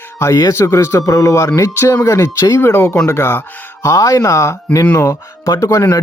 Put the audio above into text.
ఆ యేసుక్రీస్తు ప్రభులు వారు నిశ్చయముగా నీ చెయ్యి విడవకుండగా ఆయన నిన్ను పట్టుకొని.